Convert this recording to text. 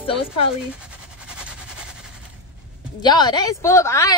So it's probably, you all, that is full of ice.